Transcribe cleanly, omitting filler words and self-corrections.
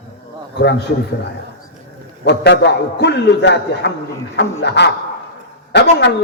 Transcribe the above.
কোরআন শরীফের আয়াত। ওয়াতাদাউ কুল্লু যাতি হামলিন হামলাহা, এবং আল্লাহ।